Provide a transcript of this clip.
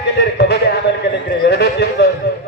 ಕಲೀರಿ, ಕಬಡ್ಡಿ ಆಮೇಲೆ ಕಲೀರಿ, ಎರಡೂ ಟೀಮ್ದವ್ರು.